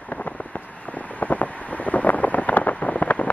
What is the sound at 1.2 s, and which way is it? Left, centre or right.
Wind noise, left.